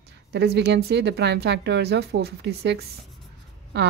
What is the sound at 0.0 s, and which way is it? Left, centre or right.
A woman's voice, right.